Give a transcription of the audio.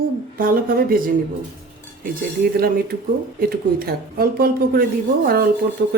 খুব ভালোভাবে ভেজে নিব। এই যে দিয়ে দিলাম এটুকু, এটুকুই থাক। অল্প অল্প করে দিব আর অল্প অল্প করে।